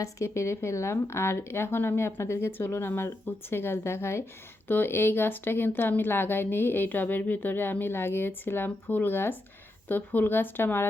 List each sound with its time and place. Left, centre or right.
0.0 s a woman's voice: left